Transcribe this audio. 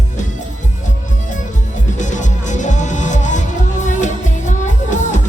ลอยลอยใจลอยลอย